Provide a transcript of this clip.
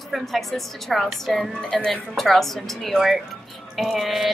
From Texas to Charleston, and then from Charleston to New York, and